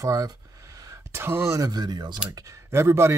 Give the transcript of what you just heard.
A ton of videos. Like everybody